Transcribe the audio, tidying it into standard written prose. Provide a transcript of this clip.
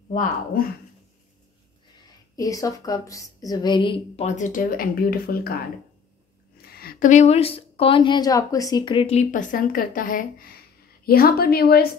Wow, Ace of Cups is a very positive and beautiful card. तो viewers, कौन है जो आपको सीक्रेटली पसंद करता है? यहाँ पर व्यूअर्स।